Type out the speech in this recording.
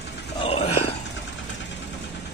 और।